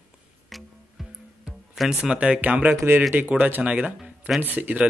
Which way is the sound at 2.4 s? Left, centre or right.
Right.